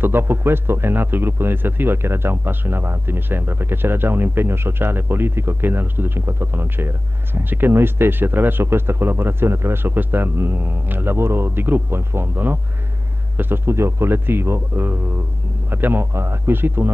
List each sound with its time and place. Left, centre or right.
0.0 s speech: right